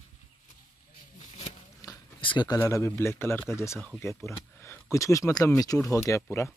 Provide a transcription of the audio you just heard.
इसका कलर अभी black colour का जैसा हो गया पूरा, कुछ कुछ मतलब मैच्योर्ड हो गया पूरा।